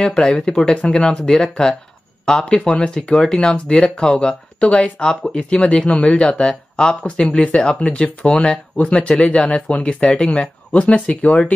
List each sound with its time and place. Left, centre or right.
0.0 s speech: centre
4.6 s speech: left
9.7 s speech: left